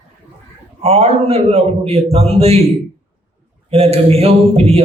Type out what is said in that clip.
ஆளுநர் அவர்களுடைய தந்தை எனக்கு மிகவும் பிரிய.